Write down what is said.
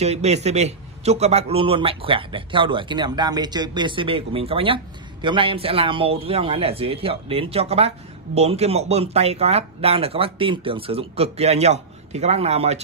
Chơi BCB. Chúc các bác luôn luôn mạnh khỏe để theo đuổi cái niềm đam mê chơi BCB của mình các bác nhé. Thì hôm nay em sẽ làm một video ngắn để giới thiệu đến cho các bác bốn cái mẫu bơm tay cao áp đang được các bác tin tưởng sử dụng cực kỳ là nhiều. Thì các bác nào mà